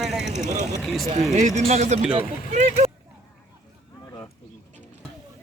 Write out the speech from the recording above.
কি স্পিড।